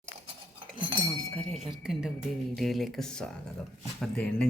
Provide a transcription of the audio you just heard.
എല്ലാവർക്കും നമസ്കാരം. എല്ലാവർക്കും എന്റെ പുതിയ വീഡിയോയിലേക്ക് സ്വാഗതം. അപ്പം ദേണ്ട.